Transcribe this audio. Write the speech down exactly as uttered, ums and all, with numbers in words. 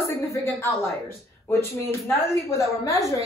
Significant outliers, which means none of the people that we're measuring.